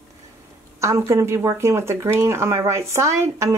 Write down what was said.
I'm going to be working with the green on my right side. I'm